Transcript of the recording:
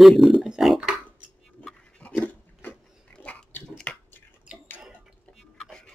I think.